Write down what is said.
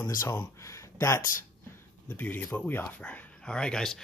This home. That's the beauty of what we offer. All right, guys.